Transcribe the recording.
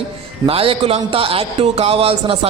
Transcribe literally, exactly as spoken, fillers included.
నాయకులంతా యాక్టివ్ కావాల్సిన.